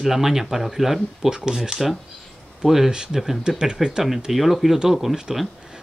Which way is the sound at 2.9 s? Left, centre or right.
Centre.